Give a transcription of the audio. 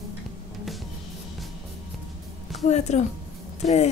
4, 3.